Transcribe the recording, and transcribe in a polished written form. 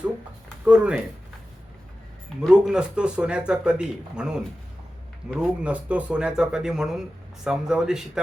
चूक करू नये. मृग नसतो सोन्याचा कधी म्हणून, मृग नसतो सोन्याचा कधी म्हणून समजावले सीता.